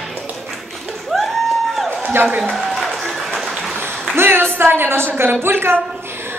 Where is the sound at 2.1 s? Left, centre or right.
Right.